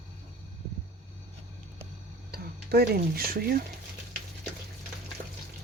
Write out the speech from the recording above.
Так, перемішую.